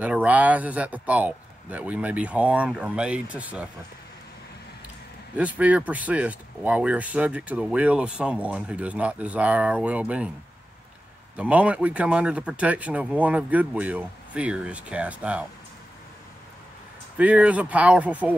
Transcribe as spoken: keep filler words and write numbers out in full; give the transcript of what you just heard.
That arises at the thought that we may be harmed or made to suffer. This fear persists while we are subject to the will of someone who does not desire our well-being. The moment we come under the protection of one of goodwill, fear is cast out. Fear is a powerful force.